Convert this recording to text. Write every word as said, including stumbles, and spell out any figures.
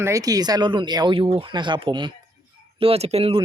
ไหนที่ใส่รถรุ่น L อยู่นะครับผม หรือว่าจะเป็นรุ่น